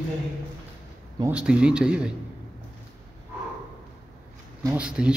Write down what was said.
Nossa, tem gente aí, velho. Nossa, tem gente.